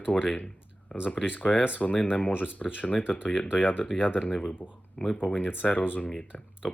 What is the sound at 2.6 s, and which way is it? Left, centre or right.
Speech, centre.